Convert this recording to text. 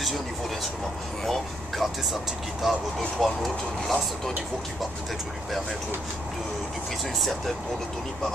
Plusieurs niveaux d'instruments. Gratter sa petite guitare, deux, trois notes, là c'est un niveau qui va peut-être lui permettre de briser une certaine monotonie par